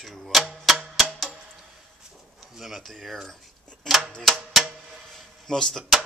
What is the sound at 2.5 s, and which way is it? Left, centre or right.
Speech, centre.